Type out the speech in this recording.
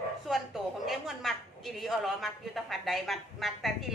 ส่วนตัวของยายม่วนมักอีหลีออหลอมักอยู่แตะพัดใดมักแต่ที่